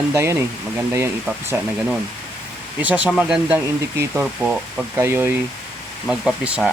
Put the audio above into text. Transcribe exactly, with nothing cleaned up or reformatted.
Yan eh. Maganda yung ipapisa na ganun. Isa sa magandang indicator po pag kayo'y magpapisa.